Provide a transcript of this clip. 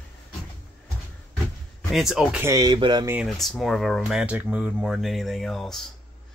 I mean, it's okay, but I mean, it's more of a romantic mood more than anything else.